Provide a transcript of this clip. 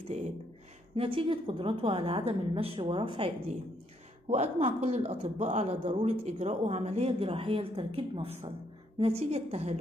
الاكتئاب نتيجة قدرته على عدم المشي ورفع إيديه، وأجمع كل الأطباء على ضرورة إجراء عملية جراحية لتركيب مفصل نتيجة تهالكه.